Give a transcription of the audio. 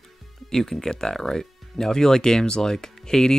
You can get that right. Now, if you like games like Hades,